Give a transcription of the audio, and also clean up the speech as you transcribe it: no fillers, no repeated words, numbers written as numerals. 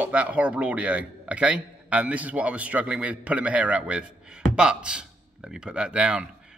That horrible audio, okay? And this is what I was struggling with, pulling my hair out with. But let me put that down.